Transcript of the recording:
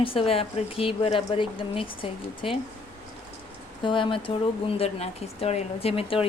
હવે આપણે ઘી બરાબર એકદમ મિક્સ થઈ ગયું છે. તો હવે આમાં થોડું ગુંદર નાખીશ તળેલો, જે મેં તળી.